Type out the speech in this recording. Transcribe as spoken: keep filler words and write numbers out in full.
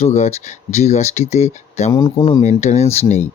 গাছ, যে গাছটিতে তেমন কোনো মেনটেনেন্স নেই।